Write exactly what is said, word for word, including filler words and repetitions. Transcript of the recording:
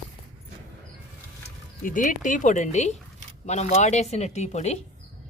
ఇది టీ పొడి అండి, మనం వాడేసిన టీ పొడి.